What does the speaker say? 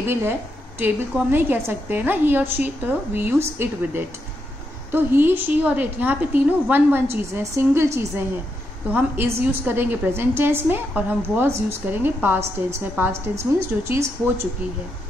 Table है, table को हम नहीं कह सकते हैं ना ही और शी, तो we use it with it. तो ही, शी और इट, यहाँ पे तीनों वन वन चीज़ें हैं, सिंगल चीज़ें हैं, तो हम is use करेंगे प्रेजेंट टेंस में और हम वॉज यूज़ करेंगे पास्ट टेंस में। Past tense means जो चीज़ हो चुकी है।